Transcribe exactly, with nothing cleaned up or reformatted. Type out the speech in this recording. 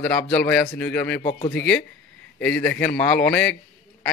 আমাদের আফজাল ভাই আছে নিউ গ্রামের পক্ষ থেকে। এই যে দেখেন মাল অনেক।